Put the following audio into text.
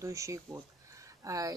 Следующий год.